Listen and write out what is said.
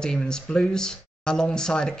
Demons Blues, alongside